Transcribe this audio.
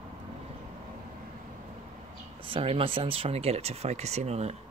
Sorry, my son's trying to get it to focus in on it.